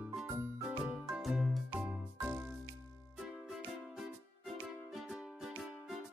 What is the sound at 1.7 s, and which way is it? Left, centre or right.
Music, centre.